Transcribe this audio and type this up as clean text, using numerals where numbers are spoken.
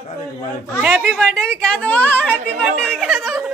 Happy birthday भी कह दो, हैप्पी बर्थडे भी कह दो।